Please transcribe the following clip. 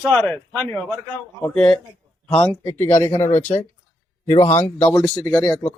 ওকে, hunk একটি গাড়ি এখানে রয়েছে, hero hunk double disc গাড়ি, এক লক্ষ।